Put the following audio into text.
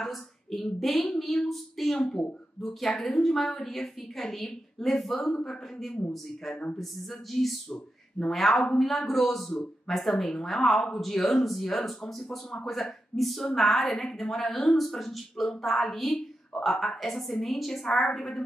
Em bem menos tempo do que a grande maioria fica ali levando para aprender música. Não precisa disso. Não é algo milagroso, mas também não é algo de anos e anos, como se fosse uma coisa missionária, né? Que demora anos para a gente plantar ali essa semente, essa árvore vai demorar.